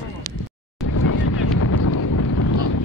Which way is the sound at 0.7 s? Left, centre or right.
Left.